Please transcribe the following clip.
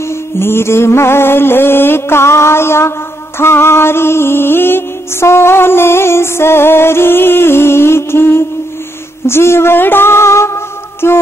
निर्मल काया थारी सोने सरीखी, जीवड़ा क्यों।